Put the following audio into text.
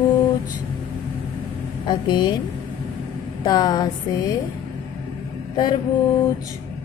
Again ता से तरबूज।